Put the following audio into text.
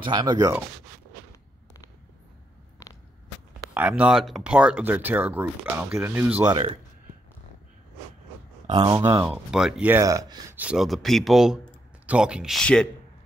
Time ago. I'm not a part of their terror group. I don't get a newsletter. I don't know. But yeah, so the people talking shit.